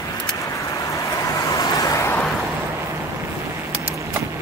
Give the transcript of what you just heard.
(no speech)